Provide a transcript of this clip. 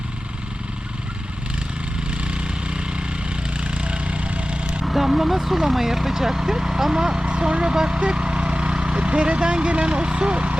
Damlama sulama yapacaktık ama sonra baktık dereden gelen o su.